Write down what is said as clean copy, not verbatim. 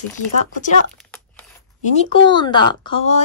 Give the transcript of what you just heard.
次がこちら。ユニコーンだ。かわ